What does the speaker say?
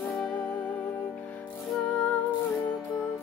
Glory to.